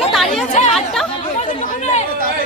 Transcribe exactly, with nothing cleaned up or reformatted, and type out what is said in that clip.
দাঁড়িয়ে আছে কারটা।